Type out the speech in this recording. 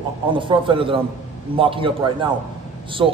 On the front fender that I'm mocking up right now. So